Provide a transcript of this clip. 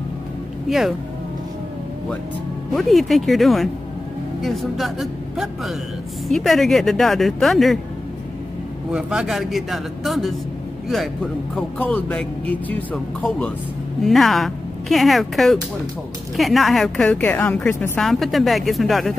Yo. What? What do you think you're doing? Get some Dr. Peppers. You better get the Dr. Thunder. Well, if I got to get Dr. Thunders, you got to put them Coca-Colas back and get you some colas. Nah. Can't have Coke. What is cola? Can't not have Coke at Christmas time. Put them back, get some Dr.